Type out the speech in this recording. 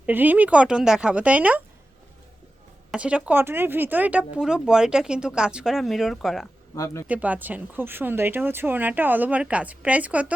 Rimi cotton দেখাবো, তাই না? আচ্ছা, এটা কটনের ভিতর, এটা পুরো বডিটা কিন্তু কাজ করা, মিরর করা, দেখতে পাচ্ছেন খুব সুন্দর। এটা হচ্ছে ওনাটা অল ওভার কাজ। প্রাইস কত?